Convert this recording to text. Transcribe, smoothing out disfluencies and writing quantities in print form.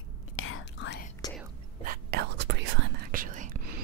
on it too. That looks pretty fun actually.